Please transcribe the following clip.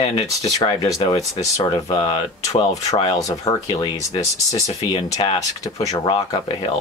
And it's described as though it's this sort of 12 trials of Hercules, this Sisyphean task to push a rock up a hill.